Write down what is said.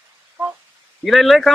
काय? हिला लय काम.